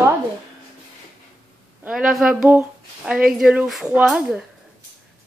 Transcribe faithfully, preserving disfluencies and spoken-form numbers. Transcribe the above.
Un lavabo avec de l'eau froide.